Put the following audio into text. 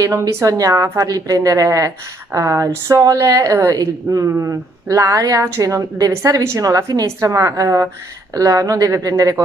Non bisogna fargli prendere il sole, l'aria, cioè non deve stare vicino alla finestra, ma non deve prendere.